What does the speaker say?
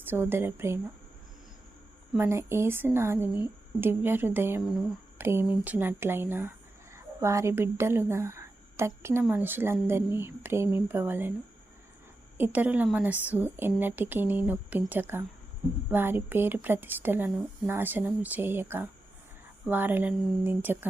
సోదర ప్రేమ. మన యేసునాథుని దివ్య హృదయమును ప్రేమించునట్లయిన వారి బిడ్డలుగా తక్కిన మనుషులందరినీ ప్రేమింపవలెను. ఇతరుల మనస్సు ఎన్నటికీ నొప్పించక, వారి పేరు ప్రతిష్టలను నాశనము చేయక, వారలను నిందించక.